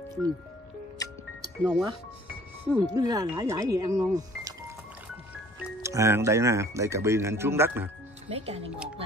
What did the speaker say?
Ừ. Ngon quá. Ừ, cứ ra lãi lãi gì ăn ngon. À đây nè, đây cà bi này anh xuống đất nè. Mấy cà này ngọt.